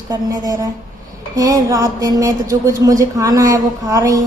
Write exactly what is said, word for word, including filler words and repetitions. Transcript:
करने दे रहे हैं। रात दिन में तो जो कुछ मुझे खाना है वो खा रही।